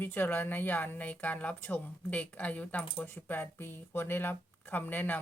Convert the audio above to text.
วิจารณญาณในการรับชม เด็กอายุต่ำกว่า 18 ปี ควรได้รับคำแนะนำ